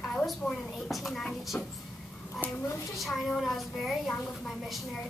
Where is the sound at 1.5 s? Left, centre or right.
Left.